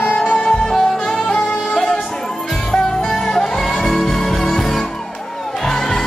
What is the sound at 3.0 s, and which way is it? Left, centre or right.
Music, centre.